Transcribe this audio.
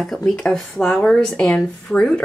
Second week of flowers and fruit.